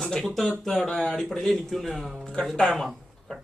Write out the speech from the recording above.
அந்த புத்தகத்தோட அடிப்படையிலே நிக்கும்னு. கட்டாயமா.